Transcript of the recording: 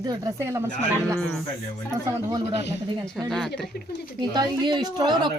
ಇದು ಡ್ರೆಸ್ಸಿಗೆಲ್ಲ ಮನ್ಸು ಮಾಡಂಗಿಲ್ಲ. ಒಂದು ಹೋಲ್ ಬಿಡೋ ಕಡೆಗೆ ಅಂತ ಹೇಳಿ ಇಂಥ ಈ ಇಷ್ಟೊಳಗೆ.